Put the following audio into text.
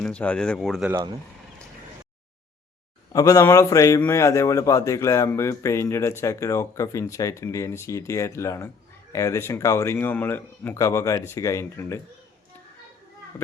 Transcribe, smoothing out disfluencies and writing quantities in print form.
സാധ്യത കൂടുതലാണ്. അപ്പോൾ നമ്മളെ ഫ്രെയിം അതേപോലെ പാത്തി ക്ലാമ്പ്, പെയിൻറ്റ് ടച്ചാക്കലും ഒക്കെ ഫിനിഷ് ആയിട്ടുണ്ട്. ഇനി ഷീറ്റ് കയറ്റലാണ്. ഏകദേശം കവറിങ് നമ്മൾ മുക്കാഭാഗം അടിച്ച് കഴിഞ്ഞിട്ടുണ്ട്. അപ്പോൾ